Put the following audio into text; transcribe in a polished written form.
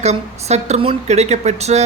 சற்று முன் கிடைக்கப்பெற்ற.